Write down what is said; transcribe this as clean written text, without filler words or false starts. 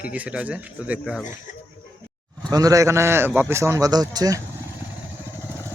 কী কী set আছে, তো দেখতে থাকো। বন্ধুরা, এখানে বাপি সাউন্ড বাঁধা হচ্ছে।